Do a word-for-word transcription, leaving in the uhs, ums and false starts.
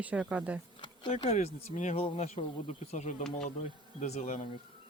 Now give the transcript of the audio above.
Ще яка де? Та яка різниця? Мені головне, що буду підсаджувати до молодої, де зелена мітка.